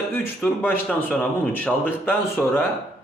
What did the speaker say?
3 tur baştan sona bunu çaldıktan sonra.